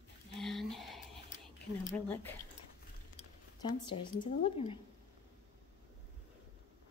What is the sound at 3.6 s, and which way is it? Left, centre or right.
Speech, centre.